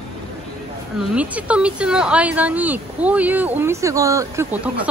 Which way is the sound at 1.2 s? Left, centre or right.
Centre.